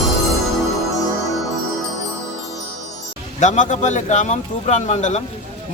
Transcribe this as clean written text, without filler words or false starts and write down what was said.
దమ్మకపల్లి గ్రామం, తూప్రాన్ మండలం.